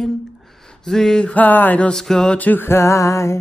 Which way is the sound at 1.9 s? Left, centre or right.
Centre.